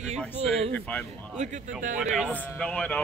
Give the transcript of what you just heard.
You fools. If I lie, Look at the doubters. No one else.